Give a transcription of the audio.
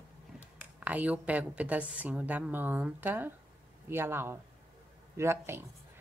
Aí, eu pego o pedacinho da manta e olha lá, ó, já tem.